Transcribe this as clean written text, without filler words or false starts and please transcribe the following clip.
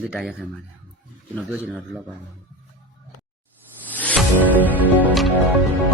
မေတ္တာရပ်ခံပါတယ်။ ကျွန်တော်ပြောချင်တာတော့ ဒီလောက်ပါပဲ။